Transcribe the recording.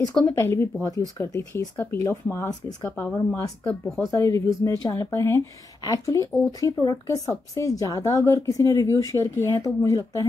इसको मैं पहले भी बहुत यूज़ करती थी। इसका पील ऑफ मास्क, इसका पावर मास्क का बहुत सारे रिव्यूज़ मेरे चैनल पर हैं। Actually O3 product के सबसे ज़्यादा अगर किसी ने रिव्यू शेयर किए हैं तो मुझे लगता है।